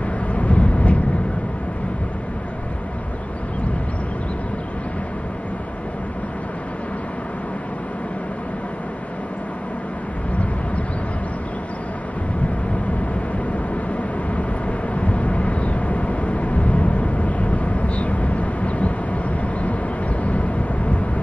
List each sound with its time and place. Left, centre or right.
0.3 s vehicle: left
15.0 s vehicle: left
20.2 s vehicle: left